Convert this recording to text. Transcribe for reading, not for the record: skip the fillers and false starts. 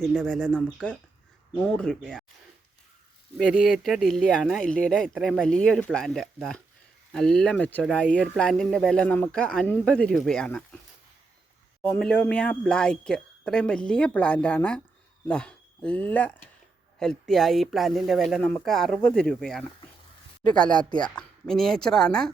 ഇതിന്റെ വില നമുക്ക് 100 രൂപയാണ്. വെരിയേറ്റഡ് ഇല്ലിയാണ്. ഇല്ലിയുടെ ഇത്രയും വലിയൊരു പ്ലാന്റ് ഇതാ നല്ല മെച്ചോർഡായി. ഈ ഒരു പ്ലാന്റിന്റെ വില നമുക്ക് 50 രൂപയാണ്. ഓമിലോമിയ ബ്ലാക്ക് ഇത്രയും വലിയ പ്ലാന്റാണ്. ഇതാ നല്ല ഹെൽത്തിയായി. ഈ പ്ലാന്റിന്റെ വില നമുക്ക് 60 രൂപയാണ്. ഒരു കലാത്തിയ മിനിയേച്ചറാണ്.